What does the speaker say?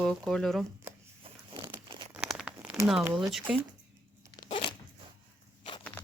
Кольору. Наволочки.